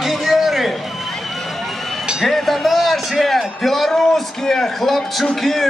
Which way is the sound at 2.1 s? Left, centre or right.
Centre.